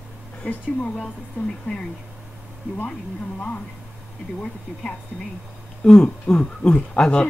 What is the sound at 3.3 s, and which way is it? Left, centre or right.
Speech, left.